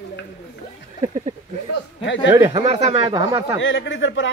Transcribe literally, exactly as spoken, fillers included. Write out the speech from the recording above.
एवढी हमार साम आयो तो हमार साम। ए लकड़ी सर पर।